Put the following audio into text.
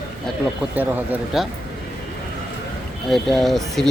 1,13,000 এটা। এটা।